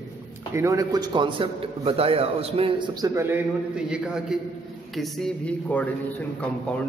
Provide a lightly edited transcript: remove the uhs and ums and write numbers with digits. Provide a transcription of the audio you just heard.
इन्होंने कुछ कॉन्सेप्ट बताया, उसमें सबसे पहले इन्होंने तो ये कहा कि किसी भी कोऑर्डिनेशन कंपाउंड।